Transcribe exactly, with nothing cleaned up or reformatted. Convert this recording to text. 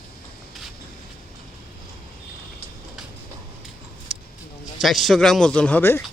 চারশো গ্রাম ওজন হবে।